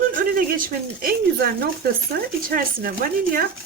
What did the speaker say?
Bunun önüne geçmenin en güzel noktası içerisine vanilya.